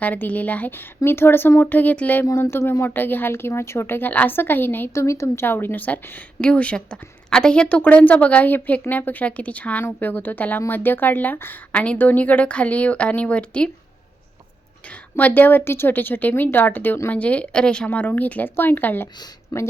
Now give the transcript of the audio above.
दिलेला आहे. मी थोडंसं मोठं घेतलं आहे म्हणून तुम्ही मोठं घ्याल किंवा छोटं घ्याल असं काही नाही, तुम्ही तुमच्या आवडीनुसार घेऊ शकता. आता हे तुकड्यांचा बघा, हे फेकण्यापेक्षा किती छान उपयोग होतो. त्याला मध्य काढला आणि दोन्हीकडे खाली आणि वरती मध्यावरती छोटे छोटे मी डॉट देऊन म्हणजे रेषा मारून घेतल्यात, पॉईंट काढल्या. म्हणजे.